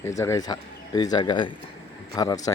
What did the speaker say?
এই জায়গায় ভাড়ার।